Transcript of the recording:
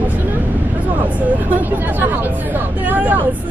好吃吗？他说好吃。他说好吃哦。对啊，他说好吃。